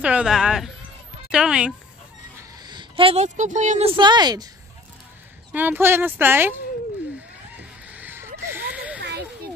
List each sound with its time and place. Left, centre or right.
0.0 s speech: centre
2.6 s a woman's voice: centre
5.5 s speech: centre
7.5 s fowl: centre